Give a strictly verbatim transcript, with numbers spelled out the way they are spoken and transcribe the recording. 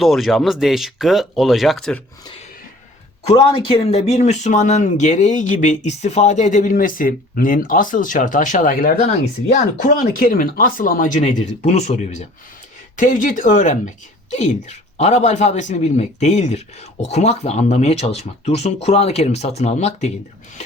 Doğru cevabımız D şıkkı olacaktır. Kur'an-ı Kerim'de bir Müslümanın gereği gibi istifade edebilmesinin asıl şartı aşağıdakilerden hangisidir? Yani Kur'an-ı Kerim'in asıl amacı nedir? Bunu soruyor bize. Tecvid öğrenmek değildir. Arap alfabesini bilmek değildir. Okumak ve anlamaya çalışmak dursun. Kur'an-ı Kerim satın almak değildir.